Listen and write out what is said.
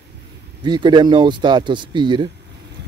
Vehicle them now start to speed.